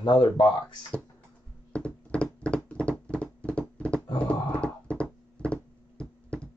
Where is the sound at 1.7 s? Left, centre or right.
Centre.